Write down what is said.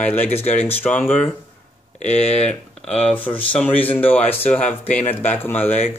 My leg is getting stronger. For some reason though, I still have pain at the back of my leg.